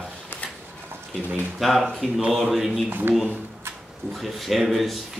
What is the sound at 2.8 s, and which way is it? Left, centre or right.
Speech, right.